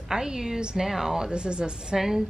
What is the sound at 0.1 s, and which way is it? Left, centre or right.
Speech, centre.